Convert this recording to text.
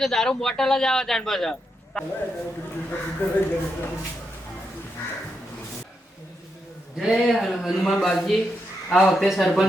તો દારૂ બોટલ જ આવે તાન પાછા. જય હનુમાન બાપજી. આ વખતે સરપંચ.